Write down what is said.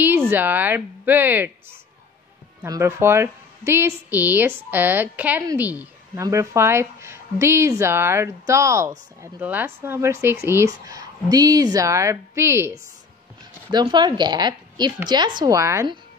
These are birds. Number 4, this is a candy. Number 5, these are dolls. And the last number 6 is these are bees. Don't forget, if just one,